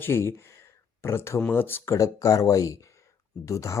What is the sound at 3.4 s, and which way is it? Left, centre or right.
Speech, left.